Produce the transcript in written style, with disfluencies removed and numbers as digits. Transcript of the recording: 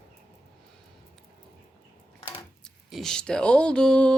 İşte oldu.